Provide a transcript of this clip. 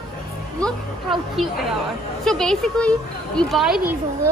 Look how cute they are. So basically, you buy these little